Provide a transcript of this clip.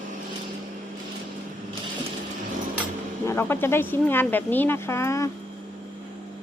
เราก็จะได้ชิ้นงานแบบนี้นะคะ